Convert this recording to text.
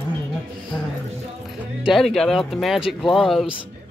Daddy got out the magic gloves.